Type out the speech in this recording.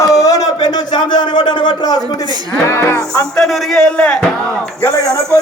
నా పెన్ను శాంతి అనగొట్టి అనగొట్టి రాసుకుంటుంది. అంత నురిగే వెళ్ళే గల.